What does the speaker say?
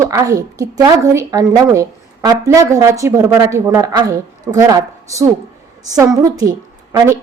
आहेत की त्या घरी आणल्यामुळे आपल्या घराची भरभराटी होणार आहे. घरात सुख, समृद्धी आणि